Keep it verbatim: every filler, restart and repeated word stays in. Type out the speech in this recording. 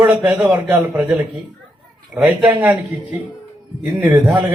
కూడా పేద వర్గాల ప్రజలకి, రైతాంగానికి ఇచ్చి ఇన్ని విధాలుగా.